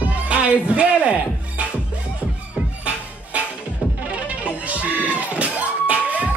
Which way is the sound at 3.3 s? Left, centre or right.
Right.